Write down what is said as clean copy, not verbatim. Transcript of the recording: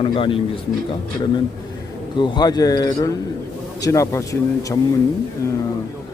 거 아니겠습니까? 그러면 그 화재를 진압할 수 있는 전문